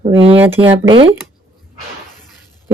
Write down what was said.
હવે અહીંયાથી આપણે.